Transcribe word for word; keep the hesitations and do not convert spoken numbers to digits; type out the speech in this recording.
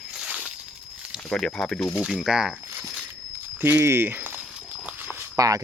แล้วก็เดี๋ยวพาไปดูบูปิงก้า ที่ ป่า